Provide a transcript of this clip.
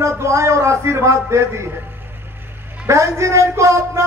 दुआएं और आशीर्वाद दे दी है। बहन जी ने इनको अपना।